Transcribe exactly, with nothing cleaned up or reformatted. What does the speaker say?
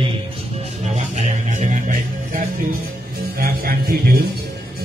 Lewat layangannya dengan baik. Satu delapan tujuh.